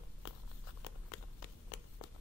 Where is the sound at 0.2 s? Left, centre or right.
Left.